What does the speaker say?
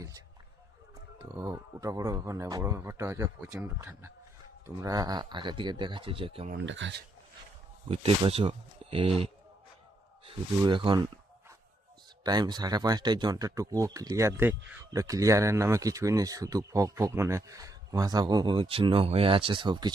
তো ওটা বড় ব্যাপার নয়, বড় ব্যাপারটা হচ্ছে প্রচণ্ড ঠান্ডা। তোমরা আগে দিকে দেখাচ্ছি যে কেমন দেখাচ্ছে, বুঝতেই পারছো। এই শুধু এখন টাইম 5:30টায় জনটাটুকুও ক্লিয়ার দেয়, ওটা ক্লিয়ারের নামে কিছুই নেই, শুধু ফক ফক মানে কুয়াশা ছিন্ন হয়ে আছে সব কিছু।